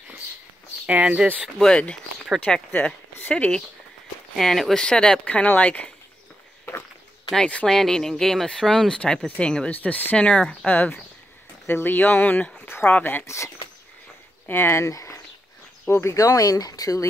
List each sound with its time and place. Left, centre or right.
0.8 s speech: centre
2.4 s speech: centre
4.4 s speech: centre; by 5.9 s left
7.3 s speech: centre
9.7 s speech: left
14.5 s speech: left
14.9 s speech: left